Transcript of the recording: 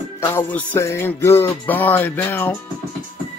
I was saying goodbye now.